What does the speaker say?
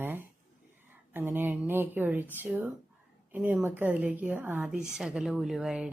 അങ്ങനെ എണ്ണയൊക്കെ ഒഴിച്ചു. ഇനി നമുക്ക് അതിലേക്ക് ആദ്യം ശകല ഉലുവയുടെ.